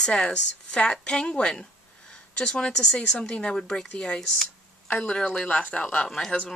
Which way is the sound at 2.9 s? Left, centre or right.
Left.